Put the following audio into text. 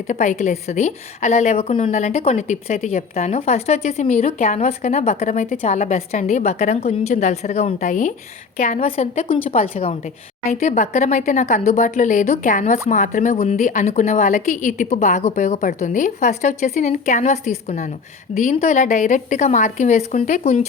అయితే పైకి లేస్తుంది. అలా లేవకుండా ఉండాలంటే కొన్ని టిప్స్ అయితే చెప్తాను. ఫస్ట్ వచ్చేసి మీరు క్యాన్వాస్ కన్నా బకరం అయితే చాలా బెస్ట్ అండి. బకరం కొంచెం దలసరిగా ఉంటాయి, క్యాన్వాస్ అంటే కొంచెం పలచగా ఉంటాయి. అయితే బకరం అయితే నాకు అందుబాటులో లేదు, క్యాన్వాస్ మాత్రమే ఉంది అనుకున్న వాళ్ళకి ఈ టిప్ బాగా ఉపయోగపడుతుంది. ఫస్ట్ వచ్చేసి నేను క్యాన్వాస్ తీసుకున్నాను. దీంతో ఇలా డైరెక్ట్గా మార్కింగ్ వేసుకుంటే కొంచెం